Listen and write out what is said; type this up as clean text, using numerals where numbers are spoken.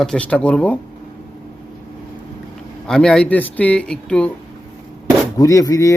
চেষ্টা করব। আমি আইপিএসটি একটু ঘুরিয়ে ফিরিয়ে।